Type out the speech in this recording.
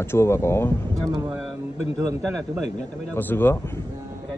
Chua và có bình thường chắc là thứ bảy nhật mới có dứa.